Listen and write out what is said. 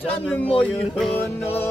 Jan moy.